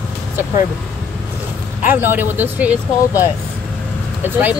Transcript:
Superb. I have no idea what this street is called, but it's right.